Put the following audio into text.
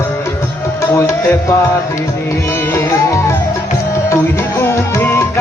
বুঝতে পারিনি। তুই।